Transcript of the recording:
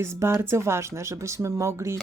Jest bardzo ważne, żebyśmy mogli